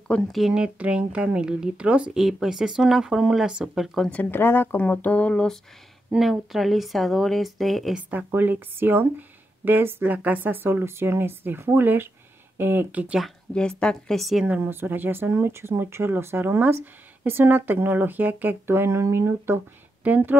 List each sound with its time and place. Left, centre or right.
0.1 s speech: left
0.7 s speech: right
2.1 s speech: centre
4.1 s speech: left
4.4 s a woman's voice: left
4.7 s speech: left
6.1 s speech: centre
8.3 s speech: right
10.1 s speech: right
13.5 s speech: left
14.7 s speech: right
15.5 s speech: right
18.7 s speech: right
20.0 s speech: right